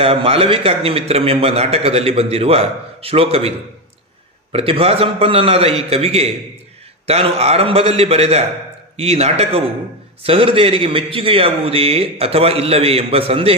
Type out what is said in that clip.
ಮಾಲವಿಕಾಗ್ನಿಮಿತ್ರಂ ಎಂಬ ನಾಟಕದಲ್ಲಿ ಬಂದಿರುವ ಶ್ಲೋಕವಿದು. ಪ್ರತಿಭಾಸಂಪನ್ನನಾದ ಈ ಕವಿಗೆ ತಾನು ಆರಂಭದಲ್ಲಿ ಬರೆದ ಈ ನಾಟಕವು ಸಹೃದಯರಿಗೆ ಮೆಚ್ಚುಗೆಯಾಗುವುದೇ ಅಥವಾ ಇಲ್ಲವೇ ಎಂಬ ಸಂದೇಹ.